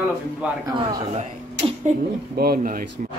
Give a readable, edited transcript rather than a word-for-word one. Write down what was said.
चलो भी मुबारक माशाल्लाह। बहुत नाइस।